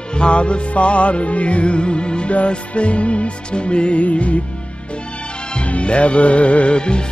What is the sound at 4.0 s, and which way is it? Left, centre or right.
Music, left.